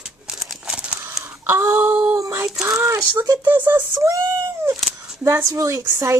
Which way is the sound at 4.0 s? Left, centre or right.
Right.